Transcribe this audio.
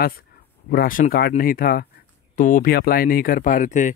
Ration card नहीं था तो वो भी अप्लाई नहीं कर पा रहे थे।